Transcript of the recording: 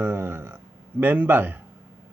맨발.